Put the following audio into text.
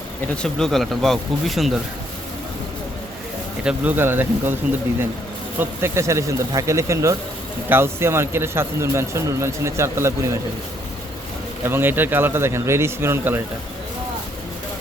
এটা হচ্ছে ব্লু কালারটা, বাও খুবই সুন্দর। এটা ব্লু কালার, দেখেন কত সুন্দর ডিজাইন, প্রত্যেকটা শাড়ি সুন্দর। ঢাকা এলিফেন্ট রোড, গাউসিয়া মার্কেটের সাথে নূর ম্যানশন, নূর ম্যানশনের চারতলা পূর্ণিমা শাড়ি। এবং এটার কালারটা দেখেন, radish maroon colour এটা।